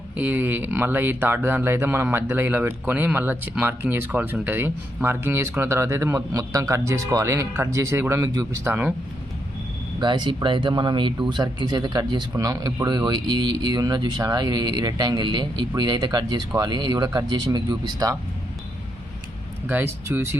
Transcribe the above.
ఈ మళ్ళీ ఈ థర్డ్ దాంట్లో అయితే మనం మధ్యలో ఇలా పెట్టుకొని మళ్ళీ మార్కింగ్ చేసుకోవాల్సి ఉంటుంది. మార్కింగ్ చేసుకున్న తర్వాత అయితే మొత్తం కట్ చేసుకోవాలి. కట్ చేసేది కూడా మీకు చూపిస్తాను గాయస్. ఇప్పుడైతే మనం ఈ 2 సర్కిల్స్ అయితే కట్ చేసుకున్నాం. ఇప్పుడు ఇది ఉన్న చూసారా, ఈ రెక్టాంగిల్. ఇప్పుడు ఇదైతే కట్ చేసుకోవాలి. ఇది కూడా కట్ చేసి మీకు చూపిస్తా గాయస్. చూసి.